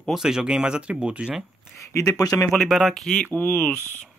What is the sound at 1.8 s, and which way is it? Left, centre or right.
Speech, left.